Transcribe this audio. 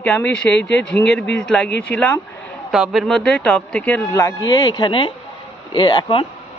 আমি সেই যে ঝিঙের বীজ লাগিয়েছিলাম টবের মধ্যে, টব থেকে লাগিয়ে এখানে এখন।